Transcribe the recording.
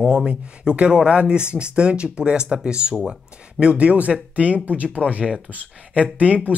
Homem. Eu quero orar nesse instante por esta pessoa. Meu Deus, é tempo de projetos. É tempo,